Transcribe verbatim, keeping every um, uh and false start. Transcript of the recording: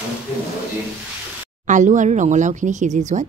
আলু আৰু ৰঙালাওখিনি সিজি যোৱাত।